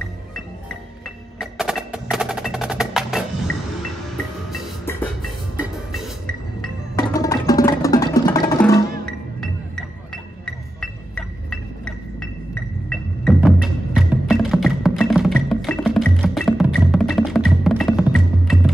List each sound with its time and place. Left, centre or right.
1.4 s percussion: centre
4.5 s music: centre
7.0 s music: centre
10.1 s music: centre